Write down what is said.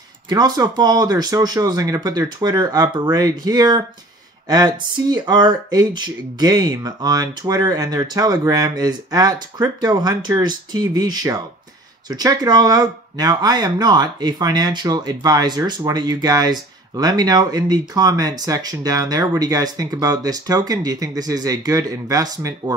You can also follow their socials. I'm going to put their Twitter up right here at CRH Game on Twitter, and their Telegram is at Crypto Hunters TV Show. So check it all out. Now, I am not a financial advisor, so why don't you guys let me know in the comment section down there. What do you guys think about this token? Do you think this is a good investment or